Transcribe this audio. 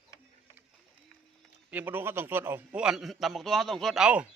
ปิ้งปลาดุกเขาต้องสดเอา โอ้ อันตำบักถั่วเขาต้องสดเอา